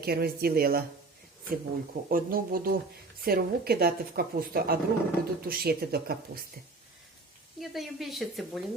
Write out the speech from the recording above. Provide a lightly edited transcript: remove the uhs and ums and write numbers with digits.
Я розділила цибульку. Одну буду сирову кидати в капусту, а другу буду тушити до капусти. Я даю більше цибулі.